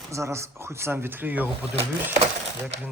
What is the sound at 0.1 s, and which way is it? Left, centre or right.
Speech, right.